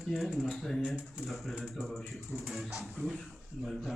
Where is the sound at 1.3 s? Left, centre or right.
Centre.